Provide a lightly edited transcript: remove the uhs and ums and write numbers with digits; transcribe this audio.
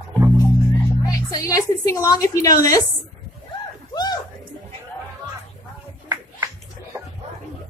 All right, so you guys can sing along if you know this.